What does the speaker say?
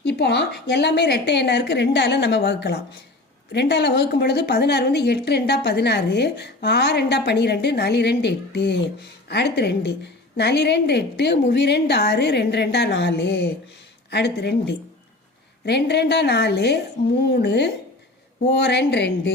இப்போ எல்லாமே ரெட்டை எண்ணாக இருக்குது. ரெண்டால் நம்ம வகுக்கலாம். ரெண்டால் வகுக்கும் பொழுது 16 வந்து 8 ரெண்டா 16, 6 ரெண்டா 12, 4 2 8. அடுத்து 2, 4 2 8, 3 2 6, 2 ரெண்டா 4. அடுத்து 2, 2 ரெண்டா 4, 3, ஓ 2 2.